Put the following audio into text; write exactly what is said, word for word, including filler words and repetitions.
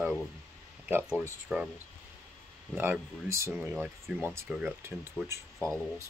I got forty subscribers. And I recently, like a few months ago, got ten Twitch followers.